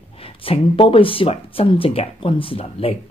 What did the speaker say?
情報被視為真正嘅軍事能力。